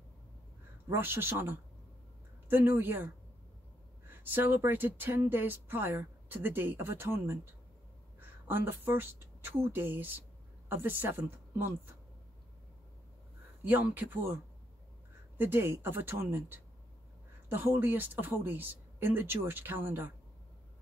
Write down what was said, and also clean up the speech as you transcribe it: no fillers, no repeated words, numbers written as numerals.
Rosh Hashanah, the New Year, celebrated 10 days prior to the Day of Atonement, on the first 2 days of the seventh month. Yom Kippur, the Day of Atonement, the holiest of holies in the Jewish calendar.